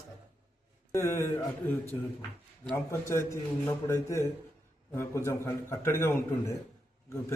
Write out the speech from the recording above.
అటు గ్రామ పంచాయతీ ఉన్నప్పుడైతే కొంచెం కట్టడిగా ఉంటుండే.